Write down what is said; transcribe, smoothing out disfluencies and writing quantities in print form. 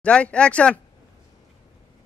Jai, action.